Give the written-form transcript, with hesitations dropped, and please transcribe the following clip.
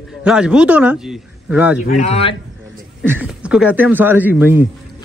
राजपूत हो ना? जी। राजपूत। इसको कहते हैं हम सारे चीमा ही हैं।